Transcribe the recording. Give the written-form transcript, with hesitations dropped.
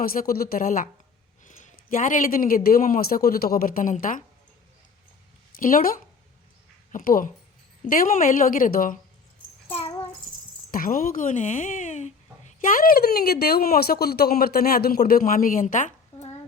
ಹೊಸ ಕೂದಲು ತರಲ್ಲ. ಯಾರು ಹೇಳಿದ್ದು ನಿಮಗೆ ದೇವಮಾಮ ಹೊಸ ಕೂದಲು ತೊಗೊಬರ್ತಾನಂತ? ಇಲ್ಲೋಡು ಅಪ್ಪು, ದೇವಮಾಮ ಎಲ್ಲಿ ಹೋಗಿರೋದು? ತಾವ ಹೋಗೋನೆ. ಯಾರು ಹೇಳಿದ್ರು ನಿಮಗೆ ದೇವಮಾಮ ಹೊಸ ಕೂದಲು ತೊಗೊಂಬರ್ತಾನೆ, ಅದನ್ನು ಕೊಡ್ಬೇಕು ಮಾಮಿಗೆ ಅಂತ?